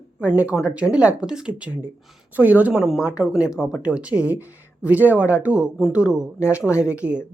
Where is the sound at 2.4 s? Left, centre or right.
Right.